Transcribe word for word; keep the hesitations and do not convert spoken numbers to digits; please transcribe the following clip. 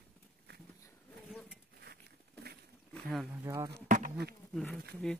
चलो जा रहा हूँ।